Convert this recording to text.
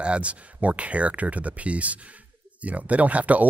Adds more character to the piece. You know, they don't have to